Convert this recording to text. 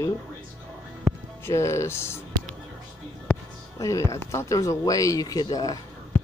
Just wait a minute, I thought there was a way you could.